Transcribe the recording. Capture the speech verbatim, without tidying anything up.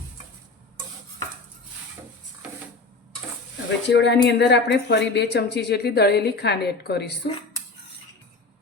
હવે ચેવડાની અંદર આપણે ફરી બે ચમચી જેટલી દળેલી ખાંડ એડ કરીશું.